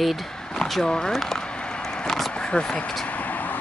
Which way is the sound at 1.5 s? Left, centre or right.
Left.